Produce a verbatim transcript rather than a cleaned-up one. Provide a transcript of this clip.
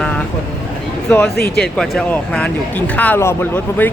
โซนสี่เจ็ดกว่าจะออกนานอยู่กินข้าวรอบนรถเพราะไม่ได้